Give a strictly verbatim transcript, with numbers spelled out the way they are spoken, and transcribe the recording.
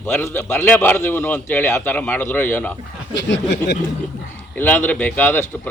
ಬರ್ದ ಬರಲೇಬಾರ್ದು ಇವನು ಅಂತೇಳಿ ಆ ಥರ ಮಾಡಿದ್ರೋ ಏನೋ. ಇಲ್ಲಾಂದರೆ ಬೇಕಾದಷ್ಟು.